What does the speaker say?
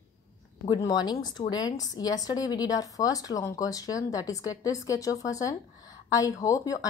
Good morning, students. Yesterday we did our first long question, that is character sketch of Hassan. I hope you